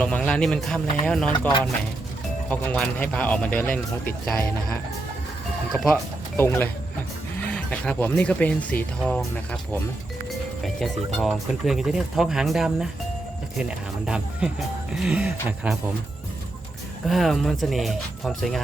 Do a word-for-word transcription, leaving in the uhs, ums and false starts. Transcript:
ลงมาข้างล่างนี่มันค่ำแล้วนอนก่อนแหมพอกลางวันให้พาออกมาเดินเล่นคงติดใจนะฮะ มันก็เพราะตุงเลย นะครับผมนี่ก็เป็นสีทองนะครับผม แปะเจ้าสีทองเพื่อนๆก็จะเรียกทองหางดำนะก็คือในอ่างมันดำ นะครับผม ก็มนต์เสน่ห์ความสวยงาม